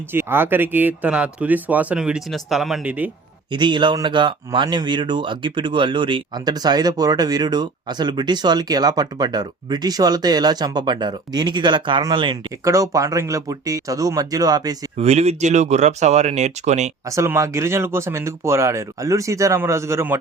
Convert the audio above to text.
ఆఖరికి తన తుది శ్వాసను విడిచిన స్థలం అండి ఇది. ఇది ఇలా ఉండగా మాన్యం వీరుడు అగ్గిపిడుగు అల్లూరి అంతటి సాయుధ పోరాట వీరుడు అసలు బ్రిటిష్ వాళ్ళకి ఎలా పట్టుబడ్డారు? బ్రిటిష్ వాళ్ళతో ఎలా చంపబడ్డారు? దీనికి గల కారణాలేంటి? ఎక్కడో పాండ్రంగిలో పుట్టి చదువు మధ్యలో ఆపేసి విలువిద్యలు గుర్రపు సవారీ నేర్చుకొని అసలు మా గిరిజనుల కోసం ఎందుకు పోరాడారు? అల్లూరి సీతారామరాజు గారు.